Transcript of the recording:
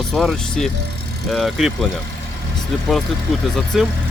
Сварочці кріплення. Прослідкуйте за цим.